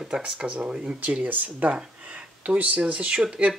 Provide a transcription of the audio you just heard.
Так сказала, интерес, да. То есть за счет